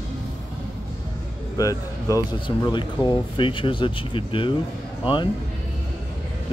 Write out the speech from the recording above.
But those are some really cool features that you could do on.